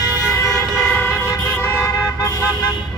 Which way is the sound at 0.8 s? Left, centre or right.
Left.